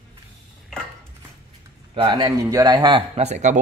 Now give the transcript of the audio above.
Rồi anh em nhìn vô đây ha, nó sẽ có.